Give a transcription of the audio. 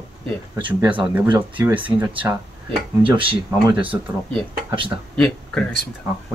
예. 준비해서 내부적 DOS 승인 절차 예. 문제없이 마무리될 수 있도록 예. 합시다. 예, 그러겠습니다.